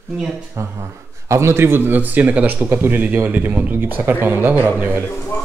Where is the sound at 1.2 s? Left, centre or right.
Right.